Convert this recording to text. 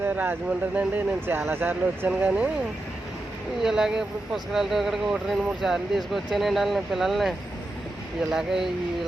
రాజమండ్రి అండి. నేను చాలాసార్లు వచ్చాను కానీ ఇలాగే ఇప్పుడు పుష్కరాల దగ్గరికి ఒకటి రెండు మూడు సార్లు తీసుకొచ్చానండి వాళ్ళని, పిల్లల్ని. ఇలాగే.